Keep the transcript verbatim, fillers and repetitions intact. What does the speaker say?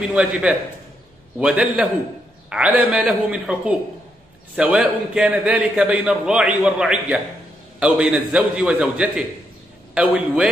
من واجبات، ودله على ما له من حقوق، سواء كان ذلك بين الراعي والرعية، أو بين الزوج وزوجته، أو الوالد.